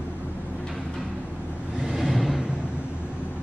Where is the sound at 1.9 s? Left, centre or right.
Centre.